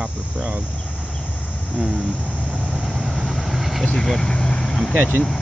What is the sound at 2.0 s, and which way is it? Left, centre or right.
Vehicle, right.